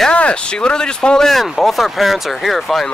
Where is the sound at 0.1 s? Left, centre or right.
Centre.